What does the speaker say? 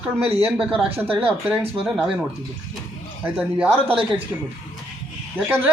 ಮಕ್ಕಳ ಮೇಲೆ ಏನು ಬೇಕಾದ್ರೂ ಆಕ್ಷನ್ ತಗೊಳ್ಳಿ. ಅವ್ರ ಪೇರೆಂಟ್ಸ್ ಬಂದರೆ ನಾವೇ ನೋಡ್ತೀವಿ, ಆಯಿತಾ? ನೀವು ಯಾರು ತಲೆ ಕೆಡ್ಸ್ಕೊಬೇಡಿ, ಯಾಕಂದರೆ.